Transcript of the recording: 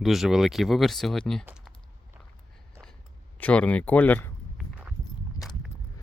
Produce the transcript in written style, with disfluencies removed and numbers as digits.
Дуже великий вибір сьогодні. Чорний колір.